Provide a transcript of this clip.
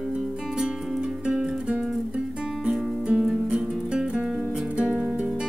(no speech)